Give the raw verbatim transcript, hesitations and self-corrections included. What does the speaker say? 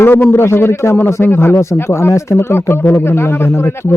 Hello বন্ধুরা, আশা করি কেমন আছেন, ভালো আছেন। তো আমি আজকে নতুন একটা ব্লগ বানালাম, দেখেন আমরা কিভাবে।